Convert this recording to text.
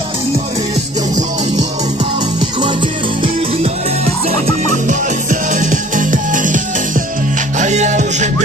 А я уже.